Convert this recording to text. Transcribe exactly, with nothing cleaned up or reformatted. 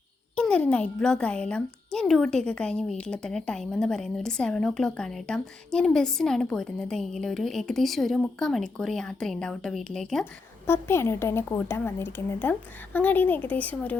ഇന്നൊരു night vlog ആയാലും ഞാൻ ഡ്യൂട്ടിയൊക്കെ കഴിഞ്ഞ് വീട്ടിലെത്തുന്ന ടൈം എന്ന് പറയുന്നത് ഒരു സെവൻ ഓ ക്ലോക്ക് ആണ് കേട്ടോ. ഞാൻ ബസ്സിനാണ് പോരുന്നത് എങ്കിൽ ഒരു ഏകദേശം ഒരു മുക്കാൽ മണിക്കൂർ യാത്ര ഉണ്ടാവും കേട്ടോ വീട്ടിലേക്ക്. പപ്പയാണ് കേട്ടോ എന്നെ കൂട്ടാൻ വന്നിരിക്കുന്നത്. അങ്ങാടിയിൽ നിന്ന് ഏകദേശം ഒരു